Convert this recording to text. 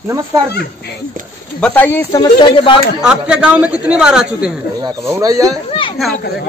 नमस्कार जी, बताइए इस समस्या के बारे में। आपके गांव में कितनी बार आ चुके हैं? नहीं है।